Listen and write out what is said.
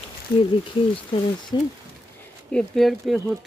ये देखिए इस तरह से ये पेड़ पे होता।